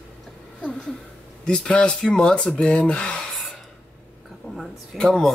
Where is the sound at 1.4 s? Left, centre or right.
Centre.